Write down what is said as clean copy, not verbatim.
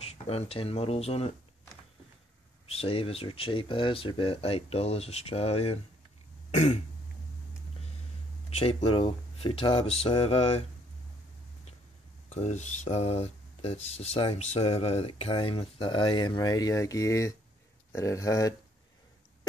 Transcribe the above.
Run 10 models on it. Receivers are cheap as, they're about $8 Australian. Cheap little Futaba servo, because it's the same servo that came with the AM radio gear that it had.